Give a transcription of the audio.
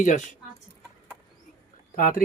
যাস। তাড়াতাড়ি।